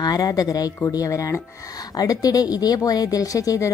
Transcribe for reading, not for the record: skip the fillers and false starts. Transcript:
ആരാധകരായി കൂടിയവരാണ്. അടുത്തിടെ ഇതേപോലെ ദിൽഷ ചെയ്തൊരു